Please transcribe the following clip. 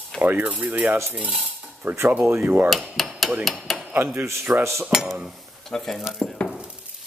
Or you're really asking for trouble. You are putting undue stress on. Okay, let her know.